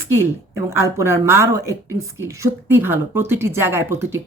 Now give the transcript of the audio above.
Skill এবং আলপনার মারও acting skill সত্যি ভালো। প্রতিটি জায়গায় প্রতিটি